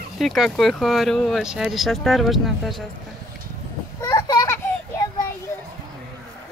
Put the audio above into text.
Ты какой хороший. Ариша, осторожно, пожалуйста. Я боюсь.